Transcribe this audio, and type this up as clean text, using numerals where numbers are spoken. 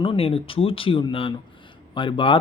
నేను చూచి ఉన్నాను. వారి బాధ.